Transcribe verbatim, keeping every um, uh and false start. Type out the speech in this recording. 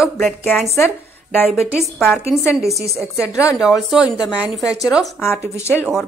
Of blood cancer, diabetes, Parkinson disease, et cetera, and also in the manufacture of artificial organs.